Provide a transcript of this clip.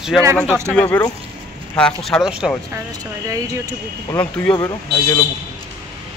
শ্রিয়া বললাম তো তুইও বেরো। হ্যাঁ এখন 10:30 বাজে। 10:30 বাজে। এই যে হচ্ছে বুকু। বললাম তুইও বেরো, এই যে হলো বুকু।